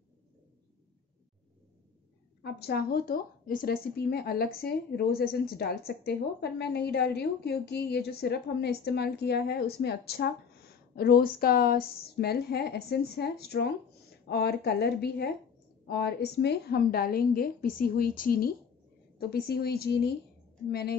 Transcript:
आप चाहो तो इस रेसिपी में अलग से रोज़ एसेंस डाल सकते हो, पर मैं नहीं डाल रही हूँ क्योंकि ये जो सिरप हमने इस्तेमाल किया है उसमें अच्छा रोज़ का स्मेल है, एसेंस है स्ट्रॉन्ग और कलर भी है। और इसमें हम डालेंगे पिसी हुई चीनी। तो पिसी हुई चीनी मैंने